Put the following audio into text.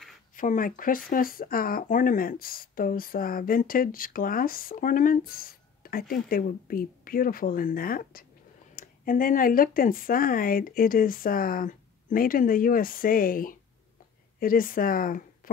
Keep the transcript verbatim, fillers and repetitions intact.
For my Christmas uh, ornaments, those uh, vintage glass ornaments. I think they would be beautiful in that. And then I looked inside. It is uh, made in the U S A. It is uh,